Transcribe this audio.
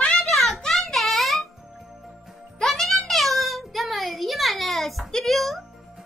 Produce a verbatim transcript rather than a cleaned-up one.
あかんで。ダメなんだよ。でも、今ね、知ってるよ。